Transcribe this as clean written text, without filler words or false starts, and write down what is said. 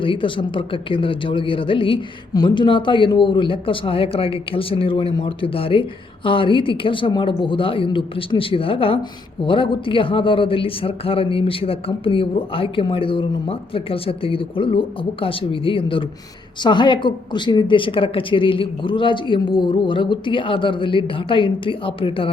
ರೈತ ಸಂಪರ್ಕ ಕೇಂದ್ರ ಜವಳಗೇರದಲ್ಲಿ ಮಂಜುನಾಥ ಎನ್ನುವವರು ಲೆಕ್ಕ ಸಹಾಯಕರಾಗಿ ಕೆಲಸ ನಿರ್ವಹಣೆ ಮಾಡುತ್ತಿದ್ದಾರೆ. ಆ ರೀತಿ ಕೆಲಸ ಮಾಡಬಹುದಾ ಎಂದು ಪ್ರಶ್ನಿಸಿದಾಗ, ಹೊರಗುತ್ತಿಗೆ ಆಧಾರದಲ್ಲಿ ಸರ್ಕಾರ ನೇಮಿಸಿದ ಕಂಪನಿಯವರು ಆಯ್ಕೆ ಮಾಡಿದವರನ್ನು ಮಾತ್ರ ಕೆಲಸ ತೆಗೆದುಕೊಳ್ಳಲು ಅವಕಾಶವಿದೆ ಎಂದರು. ಸಹಾಯಕ ಕೃಷಿ ನಿರ್ದೇಶಕರ ಕಚೇರಿಯಲ್ಲಿ ಗುರುರಾಜ್ ಎಂಬುವವರು ಹೊರಗುತ್ತಿಗೆ ಆಧಾರದಲ್ಲಿ data entry operator.